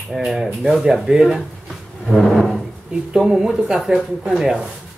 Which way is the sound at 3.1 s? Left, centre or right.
Centre.